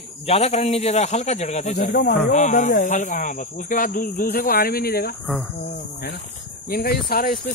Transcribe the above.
ज्यादा करंट नहीं देता, हल्का झटका देता है। झटका मारेगा वो डर जाएगा। हल्का, हाँ बस। उसके बाद दूसरे को आने भी नहीं देगा। हाँ। है ना। इनका ये सारा इस पे।